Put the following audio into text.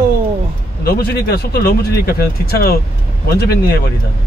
너무 주니까, 속도를 너무 주니까 그냥 뒷차가 먼저 변경해버리잖아.